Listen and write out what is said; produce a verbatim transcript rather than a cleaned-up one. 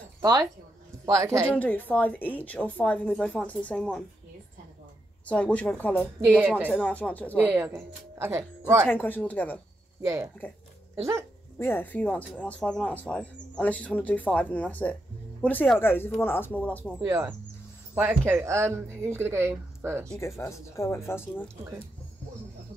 Five? Right, okay. What do you want to do? Five each or five and we both answer the same one? So, like, what's your favourite colour? You have to answer Yeah, yeah, okay. it and I have to answer it as well. Yeah, yeah, okay. Okay, right. So ten questions altogether. Yeah, yeah. Okay. Is it? Well, yeah, if you answer, ask five and I ask five. Unless you just want to do five and then that's it. We'll just see how it goes. If we want to ask more, we'll ask more. Yeah. Right, okay. Um, who's gonna go first? You go first. Go, I went first on there. Okay.